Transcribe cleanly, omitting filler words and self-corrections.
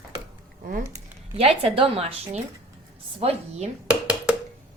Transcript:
Яйця домашні, свої.